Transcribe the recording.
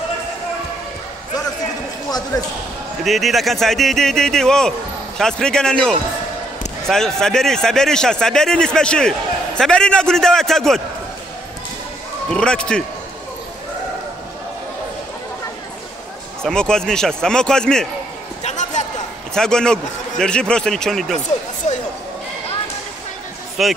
40 секунд. Иди, иди до конца, иди, иди, иди, иди. Во. Сейчас прыгай на него. Собери, собери сейчас, собери, не спеши. Собери ногу, не давай оттягивать. Дурак ты. Замок возьми сейчас, замок возьми. Вытягивай ногу. Держи просто, ничего не делай. Стой.